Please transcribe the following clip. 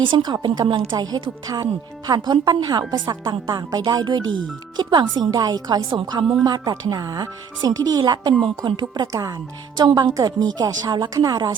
ดิฉันขอเป็นกำลังใจให้ทุกท่าน ผ่านพ้นปัญหาอุปสรรคต่างๆ ไปได้ด้วยดี คิดหวังสิ่งใดขอให้สมความมุ่งมา่ปรารถนา สิ่งที่ดีและเป็นมงคลทุกประการ จงบังเกิดมีแก่ชาวลัคนารา